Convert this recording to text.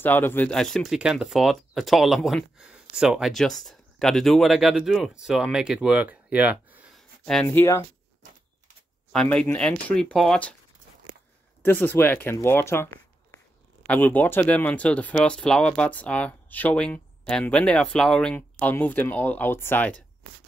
Out of it. I simply can't afford a taller one, so I just gotta do what I gotta do. So I make it work, yeah. And here I made an entry port. This is where I can water. I will water them until the first flower buds are showing, and when they are flowering, I'll move them all outside.